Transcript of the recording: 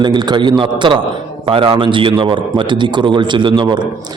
അല്ലെങ്കിൽ കഴിയുന്നത്ര പാരായണം ചെയ്യുന്നവർ, മറ്റ് ദിക്റുകൾ ചൊല്ലുന്നവർ.